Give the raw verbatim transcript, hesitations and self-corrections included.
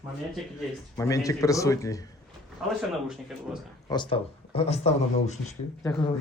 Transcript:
Моментик є. Моментик присутній. Але ще навушники, будь ласка. Остав. Остав нам наушнички. Дякую.